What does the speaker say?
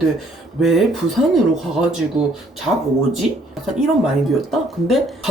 왜 부산으로 가가지고 자고 오지? 약간 이런 마인드였다? 근데.